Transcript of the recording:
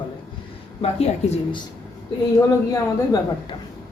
বাকি একই জিনিস। তো এই হলো গিয়ে আমাদের ব্যাপারটা।